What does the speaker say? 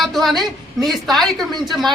అని నీ స్థాయికి మించి.